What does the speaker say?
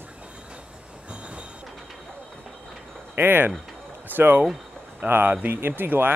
And so the empty glass.